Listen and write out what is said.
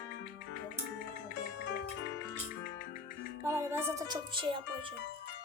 Baba, ben zaten çok bir şey yapmayacağım.